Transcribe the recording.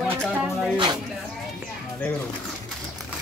¿Cómo están? ¿Cómo la ha ido? Me alegro.